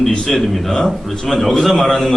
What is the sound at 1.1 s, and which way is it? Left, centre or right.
Speech, centre.